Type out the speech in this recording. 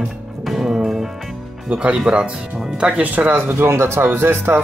do kalibracji. No i tak jeszcze raz wygląda cały zestaw.